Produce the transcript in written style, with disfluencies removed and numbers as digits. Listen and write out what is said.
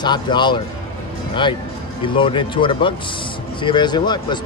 Top dollar. All right, he loaded in 200 bucks. See if he has any luck. Let's.